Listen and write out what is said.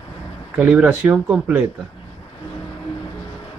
Calibración completa.